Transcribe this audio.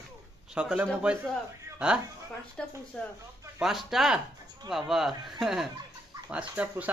সকালে মোবাইল। হ্যাঁ, পাঁচটা। বাবা, পাঁচটা।